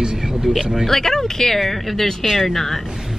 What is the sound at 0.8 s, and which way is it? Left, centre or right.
Speech, centre.